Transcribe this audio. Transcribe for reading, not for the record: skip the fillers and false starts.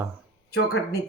ચોખટની.